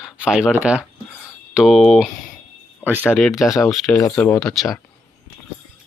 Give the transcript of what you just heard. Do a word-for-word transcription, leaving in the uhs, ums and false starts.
Fibre का, तो और इसका रेट जैसा उसके हिसाब से बहुत अच्छा है।